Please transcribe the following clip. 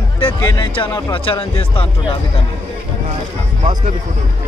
అంటే K9 channel ప్రచారం చేస్తా అంటుండే అందుకని. భాస్కర్ ఫోటో.